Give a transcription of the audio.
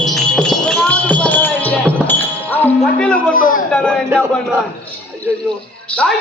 இவனாவது பரவாயில்லை, அவன் பட்டியல கொண்டு போய் விட்டானா என்ன பண்ணுவான்? ஐயோ.